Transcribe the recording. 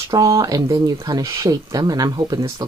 Straw, and then you kind of shape them, and I'm hoping this looks